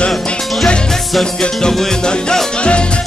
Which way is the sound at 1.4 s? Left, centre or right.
Centre.